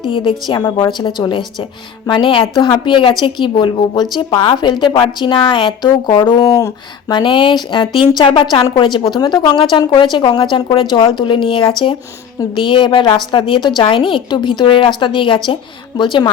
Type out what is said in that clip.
দিয়ে দেখছি আমার বড় ছেলে চলে এসছে। মানে এত হাঁপিয়ে গেছে কি বলবো, বলছে পা ফেলতে পারছি না, এত গরম। মানে 3-4 বার চান করেছে। প্রথমে তো গঙ্গা চান করেছে, গঙ্গা চান করে জল তুলে নিয়ে গেছে, দিয়ে এবার রাস্তা দিয়ে তো যায়নি, একটু ভিতরের রাস্তা দিয়ে গেছে। বলছে।